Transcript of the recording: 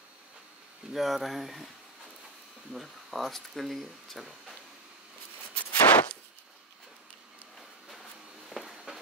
जा रहे हैं ब्रेकफास्ट के लिए। चलो।